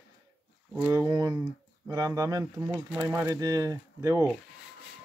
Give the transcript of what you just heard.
Un randament mult mai mare de ouă.